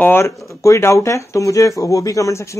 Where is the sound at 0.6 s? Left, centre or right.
Left.